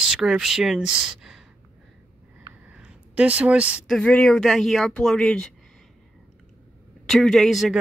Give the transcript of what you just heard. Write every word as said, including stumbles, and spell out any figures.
Descriptions. This was the video that he uploaded two days ago.